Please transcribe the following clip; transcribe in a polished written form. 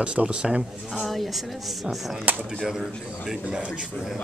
That still the same? Yes, it is. Okay. Trying to put together a big match for him.